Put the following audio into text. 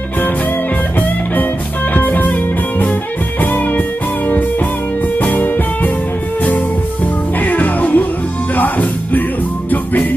And I would not live to be.